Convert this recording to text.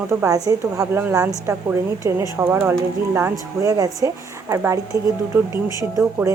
মতো বাজে, তো ভাবলাম লাঞ্চটা করে নিই। ট্রেনে সবার অলরেডি লাঞ্চ হয়ে গেছে, আর বাড়ি থেকে দুটো ডিম সিদ্ধও করে।